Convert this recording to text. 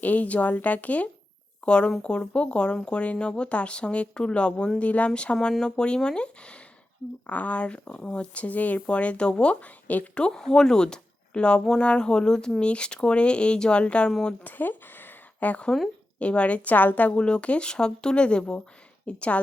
এই জলটাকে গরম করব, গরম করে নেব। তার সঙ্গে একটু লবণ দিলাম সামান্য পরিমাণে। আর হচ্ছে যে এরপরে দেবো একটু হলুদ। লবণ আর হলুদ মিক্সড করে এই জলটার মধ্যে এখন এবারে চালতাগুলোকে সব তুলে দেবো। এই চাল।